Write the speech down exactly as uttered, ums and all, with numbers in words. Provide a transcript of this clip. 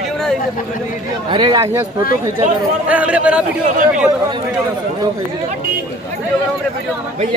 अरे यहाँ फोटो खींचा करो। हमरे बना वीडियो वीडियो फोटो खींचा। वीडियो बनाओ, वीडियो। भैया।